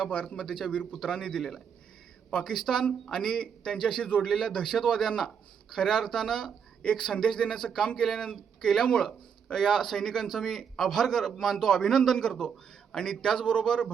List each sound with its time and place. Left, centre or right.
0.0 s speech: centre